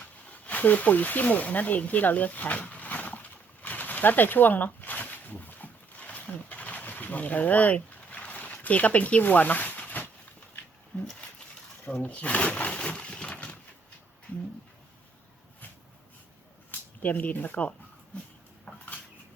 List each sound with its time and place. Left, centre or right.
0.3 s snake: left
10.9 s speech: left
12.0 s a sound: left
17.0 s speech: left